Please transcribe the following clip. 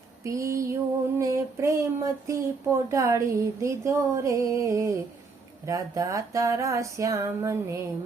પિયુને પ્રેમથી પોઢાડી દીધો રે, રાધા તારા શ્યામને.